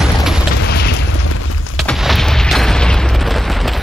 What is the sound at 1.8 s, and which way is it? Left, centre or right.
Boom, centre.